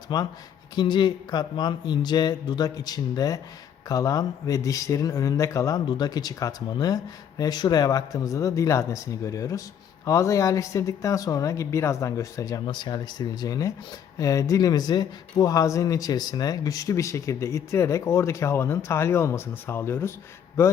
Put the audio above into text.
İkinci katman ince dudak içinde kalan ve dişlerin önünde kalan dudak içi katmanı ve şuraya baktığımızda da dil haznesini görüyoruz. Ağza yerleştirdikten sonra, ki birazdan göstereceğim nasıl yerleştirileceğini, dilimizi bu haznenin içerisine güçlü bir şekilde ittirerek oradaki havanın tahliye olmasını sağlıyoruz. Böyle.